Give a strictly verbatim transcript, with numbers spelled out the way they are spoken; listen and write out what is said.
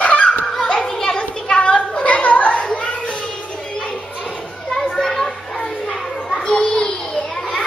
Das sieht ja lustig aus. Da ist ja noch einer.